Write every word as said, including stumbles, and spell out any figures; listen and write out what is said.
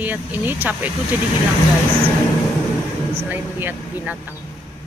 Lihat ini capekku jadi hilang guys. Selain lihat binatang.